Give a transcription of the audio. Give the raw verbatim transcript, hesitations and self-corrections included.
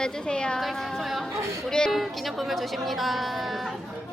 해주세요. 우리의 기념품을 주십니다.